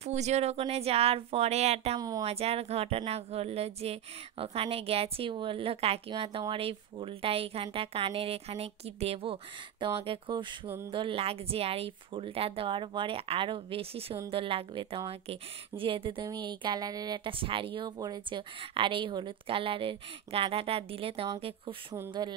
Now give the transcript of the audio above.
পুজোর ওখানে যাওয়ার পরে একটা মজার ঘটনা ঘটলো যে ওখানে গেছি, বললো কাকিমা তোমার এই ফুলটা এইখানটা কানের এখানে কি দেবো, তোমাকে খুব সুন্দর লাগছে, আর এই ফুলটা দেওয়ার পরে আরও বেশি সুন্দর লাগবে তোমাকে, যেহেতু তুমি এই কালারের একটা শাড়িও পরেছো আর এই হলুদ কালারের গাঁদাটা দিলে তোমাকে খুব সুন্দর।